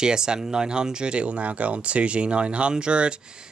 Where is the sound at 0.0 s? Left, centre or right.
Right.